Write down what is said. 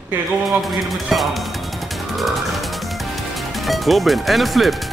Oké, Robin mag beginnen met slaan. Robin en een flip.